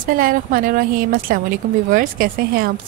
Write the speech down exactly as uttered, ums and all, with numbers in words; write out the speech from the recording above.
बिस्मिल्लाहिर्रहमानिर्रहीम। अस्सलाम वालेकुम व्यूअर्स, कैसे हैं आप?